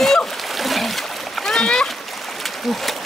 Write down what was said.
呦，来来来来。